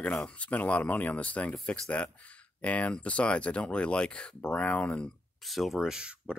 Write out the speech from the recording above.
Going to spend a lot of money on this thing to fix that. And besides, I don't really like brown and silverish, whatever.